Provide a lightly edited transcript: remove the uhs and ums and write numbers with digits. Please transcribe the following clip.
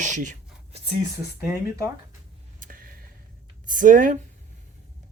В цій системі, так? Це.